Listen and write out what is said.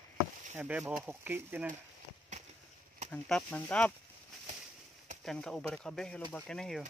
Ebe bawa hoki cenah. Mantap, mantap. Can ka uber kabeh loba keneh yo.